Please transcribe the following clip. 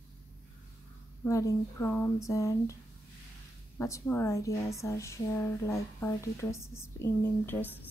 wedding proms, and much more ideas are shared, like party dresses, evening dresses.